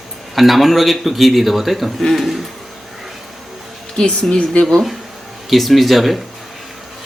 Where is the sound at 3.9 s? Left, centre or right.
Left.